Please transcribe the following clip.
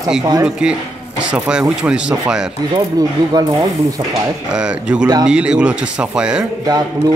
এগুলোকে sapphire, which one is sapphire? These all blue, blue color, all blue sapphire. যেগুলো নীল এগুলো হচ্ছে Sapphire. Dark blue.